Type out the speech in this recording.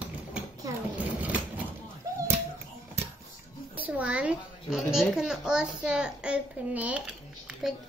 Carry. This one, and they can also open it, but.